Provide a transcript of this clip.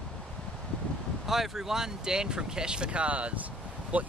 Hi everyone, Dan from Cash for Cars. What